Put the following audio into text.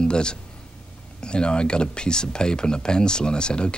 That, you know, I got a piece of paper and a pencil and I said, okay.